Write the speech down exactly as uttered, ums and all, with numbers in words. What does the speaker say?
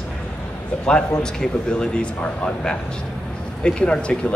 The platform's capabilities are unmatched. It can articulate.